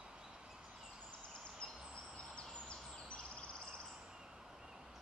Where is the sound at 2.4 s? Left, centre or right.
Left.